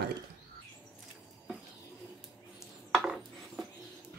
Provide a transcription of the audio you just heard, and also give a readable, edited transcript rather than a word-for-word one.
മതി.